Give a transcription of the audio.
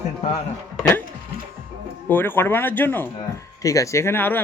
হ্যাঁ, ও এটা কট বানানোর জন্য? ঠিক আছে, এখানে আরও।